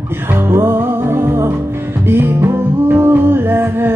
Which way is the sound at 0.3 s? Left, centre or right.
Right.